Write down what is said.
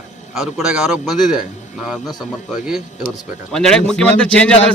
ಆದ್ರೂ ಕೂಡ ಈಗ ಆರೋಪ ಬಂದಿದೆ, ನಾವು ಅದನ್ನ ಸಮರ್ಥವಾಗಿ ಎದುರಿಸ್ಬೇಕಾಗ್ತದೆ. ಒಂದ್ ವೇಳೆ ಮುಖ್ಯಮಂತ್ರಿ ಚೇಂಜ್ ಆದ್ರೆ.